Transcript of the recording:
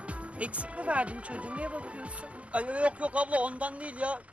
Eksik mi verdim çocuğum, niye bakıyorsun? Ay yok yok abla, ondan değil ya.